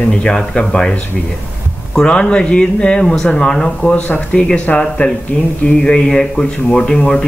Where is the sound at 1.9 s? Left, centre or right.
Left.